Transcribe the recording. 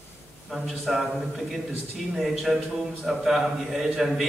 Manche sagen mit Beginn des Teenagertums, ab da haben die Eltern